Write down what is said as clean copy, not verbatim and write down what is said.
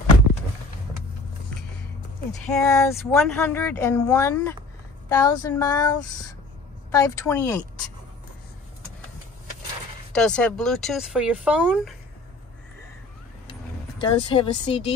It has 101,000 miles, 528. Does have Bluetooth for your phone. Does have a CD